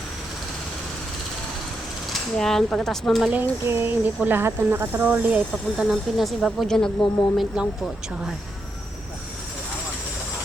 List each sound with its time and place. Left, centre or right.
2.3 s speech: centre
3.4 s speech: right
5.7 s speech: centre
7.6 s speech: centre